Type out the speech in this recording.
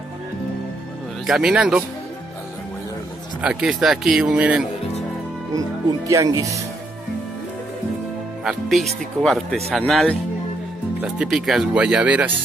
Caminando. Aquí está, aquí, miren, un tianguis artístico, artesanal, las típicas guayaberas.